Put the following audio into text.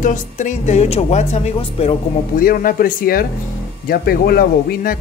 38 watts, amigos, pero como pudieron apreciar, ya pegó la bobina.